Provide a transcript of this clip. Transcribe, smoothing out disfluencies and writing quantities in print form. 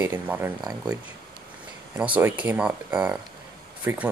In modern language. And also it came out frequently.